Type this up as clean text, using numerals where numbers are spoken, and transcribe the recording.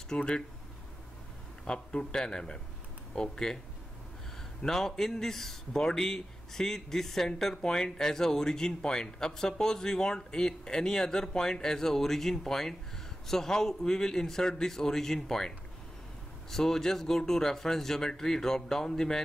Extrude it up to 10 mm. Okay. Now in this body, see this center point as a origin point. Up suppose we want any other point as a origin point. So how we will insert this origin point? So just go to reference geometry, drop down the menu.